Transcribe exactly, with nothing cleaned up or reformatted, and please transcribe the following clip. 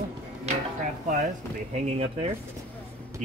More crab claws will be hanging up there.